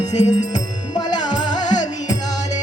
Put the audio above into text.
मला मिळाले.